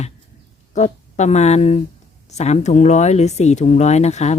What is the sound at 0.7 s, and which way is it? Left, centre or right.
Speech, left.